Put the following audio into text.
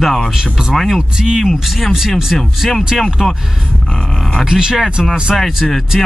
Вообще. Позвонил Тиму, всем, всем, всем, всем тем, кто отличается на сайте, тем,